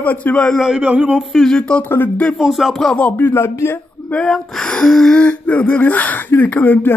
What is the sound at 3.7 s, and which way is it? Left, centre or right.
Speech, left.